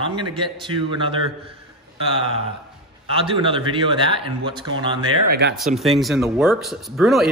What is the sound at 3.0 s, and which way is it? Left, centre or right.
A man's voice, centre.